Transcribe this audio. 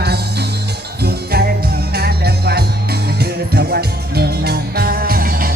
สุขใจเมืองน่านแดนฝันนี่คือสวรรค์เมืองน่านบ้าน